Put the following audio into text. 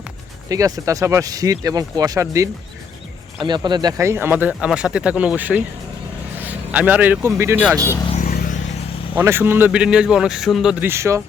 ঠিক আছে। তাছাড়া আবার শীত এবং কুয়াশার দিন, আমি আপনাদের দেখাই, আমার সাথে থাকুন অবশ্যই। আমি আরও এরকম ভিডিও নিয়ে আসবো, অনেক সুন্দর সুন্দর ভিডিও নিয়ে আসবো, অনেক সুন্দর দৃশ্য।